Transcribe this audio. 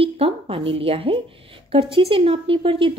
कम पानी लिया है। करछी से नापने पर ये